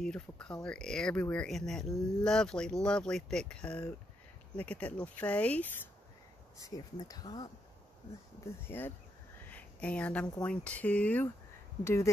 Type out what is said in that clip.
Beautiful color everywhere in that lovely, lovely thick coat. Look at that little face. See it from the top, the head. And I'm going to do